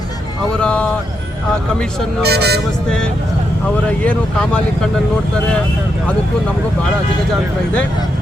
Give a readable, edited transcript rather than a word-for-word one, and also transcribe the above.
ಅವರ ಕಮಿಷನ್ನು ವ್ಯವಸ್ಥೆ, ಅವರ ಏನು ಕಾಮಾಲಿ ಕಣ್ಣಲ್ಲಿ ನೋಡ್ತಾರೆ, ಅದಕ್ಕೂ ನಮಗೂ ಭಾಳ ಅಜಗಜಾಂತರ ಇದೆ.